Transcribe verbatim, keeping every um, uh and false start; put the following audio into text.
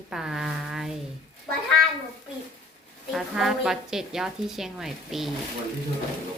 ไป วัดธาตุหนูปิด พระธาตุวัดเจ็ดยอดที่เชียงใหม่ปี วันที่เท่าไหร่?